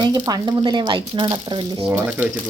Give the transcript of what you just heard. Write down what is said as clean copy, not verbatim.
എനിക്ക് പണ്ട് മുതലേ വൈറ്റിനോട് അത്ര വലിയ പോളനൊക്കെ വെച്ചിട്ട്.